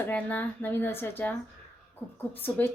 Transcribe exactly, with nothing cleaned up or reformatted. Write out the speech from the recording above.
सगळ्यांना नवीन वर्षाच्या खूप खूप शुभेच्छा.